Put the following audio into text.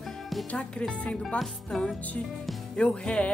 E tá crescendo bastante. Eu